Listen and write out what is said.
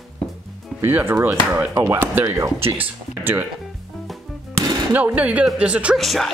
You have to really throw it. Oh, wow. There you go. Jeez. Do it. No, no, you got to, there's a trick shot.